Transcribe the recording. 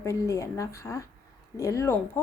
เป็นเหรียญนะคะ เหรียญหลวงพ่อ